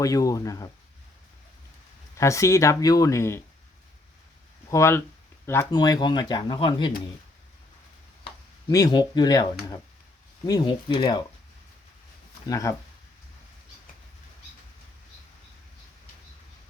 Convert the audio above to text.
อยู่นะครับ ถ้า CW นี่ เพราะว่าหลักหน่วยของอาจารย์นครเพ็ญนี่ มี6อยู่แล้วนะครับ มี6อยู่แล้วนะครับ